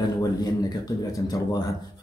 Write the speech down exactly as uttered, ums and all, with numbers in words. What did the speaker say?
لنولينك قبلة ترضاها.